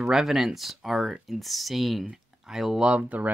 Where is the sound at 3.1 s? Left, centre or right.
Right.